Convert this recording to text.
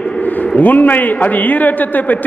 உண்மை அது ஈரேற்றத்தை பெற்று.